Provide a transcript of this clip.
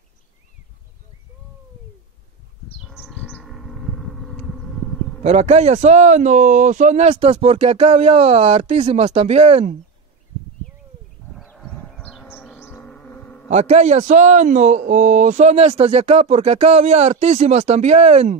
Pero aquellas son o son estas, porque acá había hartísimas también. Aquellas son o son estas de acá, porque acá había hartísimas también.